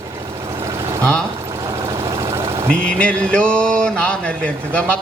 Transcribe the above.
ನೀನೆಲ್ಲೋ ನಾನಲ್ಲಿ ಅಂತಿದ್ದ.